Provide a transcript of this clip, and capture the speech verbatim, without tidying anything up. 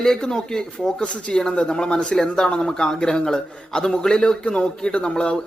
നോക്കി ഫോക്കസ് ചെയ്യണത് നമ്മളെ മനസ്സിൽ എന്താണോ നമുക്ക് ആഗ്രഹങ്ങൾ, അത് മുകളിലേക്ക് നോക്കിയിട്ട് നമ്മൾ.